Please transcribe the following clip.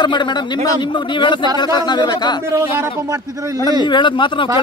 ಮಾಡಿ ಮೇಡಮ್, ನಿಮ್ಮ ನೀವು ಹೇಳೋದನ್ನ ಕೇಳ್ಕೊಳಕ್ ನಾವಿರ್ಬೇಕಾ? ಆರೋಪ ಮಾಡ್ತಿದ್ರೆ ಇಲ್ಲಿ. ನೀವು ಹೇಳೋದು ಮಾತ್ರ ನಾವು.